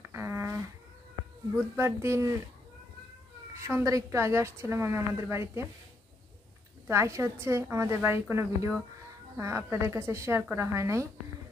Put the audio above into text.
বুধবার দিন সন্ধ্যার একটু আগে আসছিলাম আমি আমাদের বাড়িতে। তো আইসা হচ্ছে আমাদের বাড়ির কোনো ভিডিও আপনাদের কাছে শেয়ার করা হয় নাই।